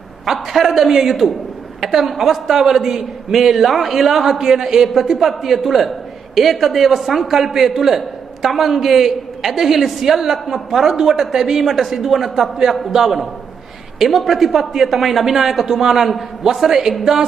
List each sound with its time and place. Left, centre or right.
0.2 s a man's voice: centre
2.5 s a man's voice: centre
15.5 s a man's voice: centre
15.8 s a man's voice: centre